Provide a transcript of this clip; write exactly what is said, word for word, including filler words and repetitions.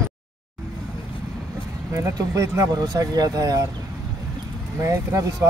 मैंने तुम पे इतना भरोसा किया था यार, मैं इतना विश्वास।